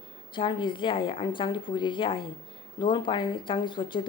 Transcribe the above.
छान भिजली आहे आणि चांगली फुगलेली आहे. दोन पाण्याने चांगली स्वच्छ.